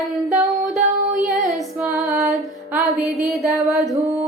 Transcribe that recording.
Thou thou യസ്മാത് അവിദിതവധൂ.